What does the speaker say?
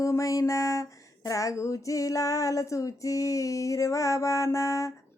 मैना, राघूची लाल चुची हिरवा बाणा.